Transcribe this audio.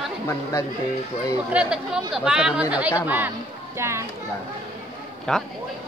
មិនដឹងទេពួកអី ក្រឹតទឹកឃ្មុំក៏បាន ធ្វើអីក៏បានចា បាទ ចប់។